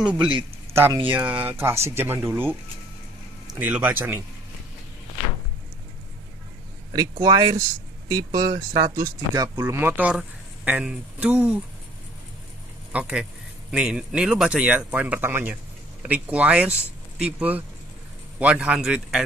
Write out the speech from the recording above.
Lu beli Tamiya klasik zaman dulu, nih lu baca nih. Requires tipe 130 motor and 2. Oke, nih lu baca ya poin pertamanya. Requires tipe 130.